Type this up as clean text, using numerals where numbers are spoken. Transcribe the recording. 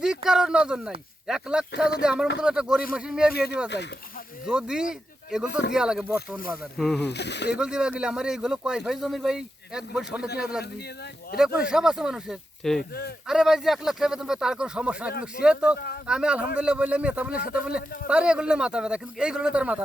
দিক কারোর নজর নাই। 1 লাখ টাকা যদি আমার মতন একটা গরিব মানুষের মেয়ে বিয়ে দিবা যাই, যদি এগুলো তো দেওয়া লাগে বর্তমান বাজারে, এগুলো দিবা গেলে আমার এইগুলো কয় ভাই জমির ভাই এক বই স্বর্ণ কিনে লাগবে, এটা কোন হিসাব আছে মানুষের? ঠিক। আরে ভাই, যে 1 লাখ টাকা বেতন পায় তার কোনো সমস্যা না, কিন্তু সে তো আমি আলহামদুলিল্লাহ বললাম, এটা বললে সেটা বললে তার এগুলো নিয়ে মাথা ব্যথা, কিন্তু এইগুলো নিয়ে তার মাথা।